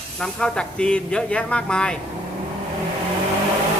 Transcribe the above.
นำเข้าจากจีนเยอะแยะมากมาย